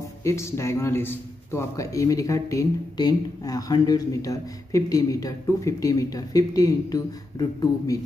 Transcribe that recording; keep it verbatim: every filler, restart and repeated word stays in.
Its diagonal is. तो आपका ए में लिखा है ten ten hundred metre, fifty metre, two fifty metre, fifty into root two metre.